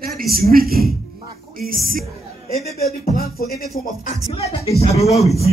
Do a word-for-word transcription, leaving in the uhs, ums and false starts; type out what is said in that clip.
That is weak. In sick. Anybody plan for any form of act, That it shall be well with you.